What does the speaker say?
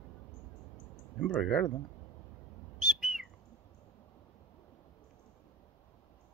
Regarde. Pss, pss.